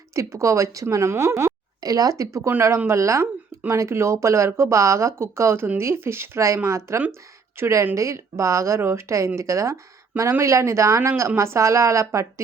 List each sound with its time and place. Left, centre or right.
0.2 s speech: right
1.8 s speech: right